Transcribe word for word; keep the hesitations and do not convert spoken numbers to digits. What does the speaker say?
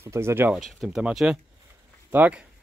Tutaj zadziałać w tym temacie. Tak?